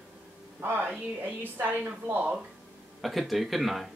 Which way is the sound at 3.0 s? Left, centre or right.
Centre.